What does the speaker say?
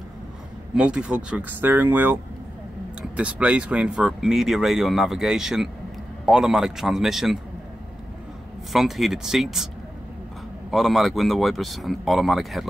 Multifunction steering wheel, display screen for media, radio and navigation, automatic transmission, front heated seats, automatic window wipers and automatic headlights.